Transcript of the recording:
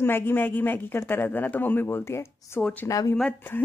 Maggi Maggi Maggi करता रहता है ना, तो मम्मी बोलती है सोचना भी मत।